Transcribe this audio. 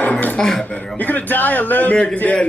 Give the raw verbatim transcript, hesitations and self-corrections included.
American Dad better. I'm You're gonna die alone. American Dad.